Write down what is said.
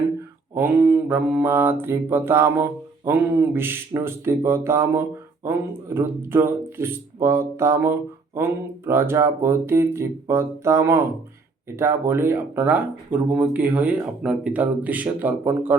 ওং ব্রহ্মা ত্রিপতাম, ওং বিষ্ণু ত্রিপতাম, ওং রুদ্র ত্রিপতাম, ওং প্রজাপতি ত্রিপতাম। এটা বলে আপনারা পূর্বমুখী হয়ে আপনার পিতার উদ্দেশ্যে তর্পণ করবেন।